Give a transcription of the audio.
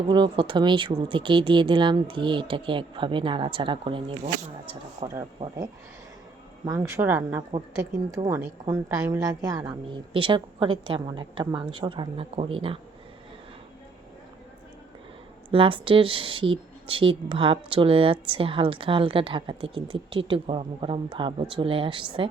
গুঁড়ো প্রথমেই শুরু থেকেই দিয়ে দিলাম, দিয়ে এটাকে একভাবে নাড়াচাড়া করে নেব। নাড়াচাড়া করার পরে মাংস রান্না করতে কিন্তু অনেকক্ষণ টাইম লাগে, আর আমি প্রেশার কুকারে তেমন একটা মাংস রান্না করি না। লাস্টের শীত শীত ভাব চলে যাচ্ছে হালকা হালকা, ঢাকাতে কিন্তু একটু একটু গরম গরম ভাবও চলে আসছে।